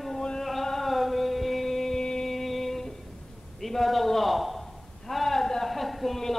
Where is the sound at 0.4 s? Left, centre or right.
Centre.